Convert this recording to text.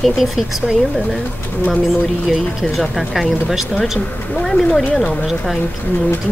Quem tem fixo ainda, né? Uma minoria aí que já está caindo bastante. Não é minoria não, mas já está muito em